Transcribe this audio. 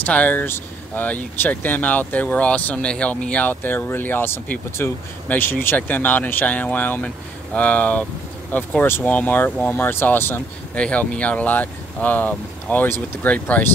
Tires. You check them out. They were awesome. They helped me out. They're really awesome people too. Make sure you check them out in Cheyenne, Wyoming. Of course, Walmart. Walmart's awesome. They helped me out a lot. Always with the great price.